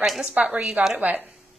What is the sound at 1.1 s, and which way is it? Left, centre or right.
Speech, right.